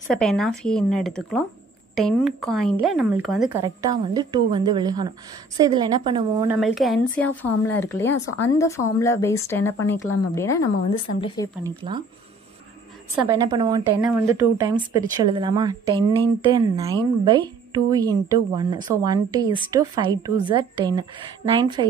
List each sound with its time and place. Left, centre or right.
0.1 s a woman's voice: centre
13.1 s a woman's voice: centre